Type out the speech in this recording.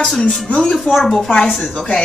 Some really affordable prices, okay?